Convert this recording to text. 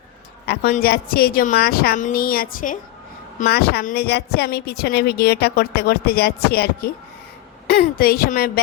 এখন যাচ্ছি, এই যে মা সামনেই আছে, মা সামনে যাচ্ছে, আমি পিছনে ভিডিওটা করতে করতে যাচ্ছি আর কি। তো এই সময়।